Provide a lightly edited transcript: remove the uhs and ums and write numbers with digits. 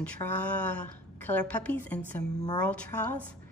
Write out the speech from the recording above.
Tri-color puppies and some Merle Tris.